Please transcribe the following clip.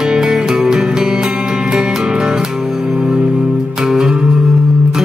(no speech)